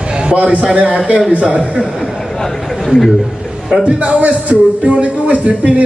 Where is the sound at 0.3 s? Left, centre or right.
Right.